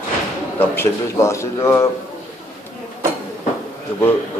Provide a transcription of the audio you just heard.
Tam přemysl básně to byl.